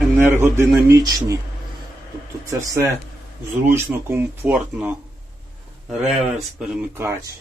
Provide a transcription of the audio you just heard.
Енергодинамічні. Тобто це все зручно, комфортно. Реверс перемикач.